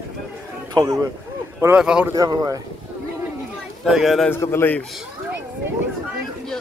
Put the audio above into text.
Probably will. What about if I hold it the other way? There you go, it's got the leaves.